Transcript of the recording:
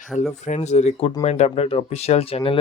Hello friends, recruitment update official চ্যানেলে।